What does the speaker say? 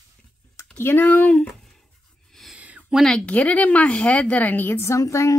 You know, when I get it in my head that I need something,